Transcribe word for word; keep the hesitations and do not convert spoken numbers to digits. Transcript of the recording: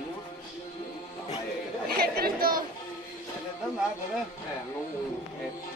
Grudou. Ela é danada, né? É, não, é.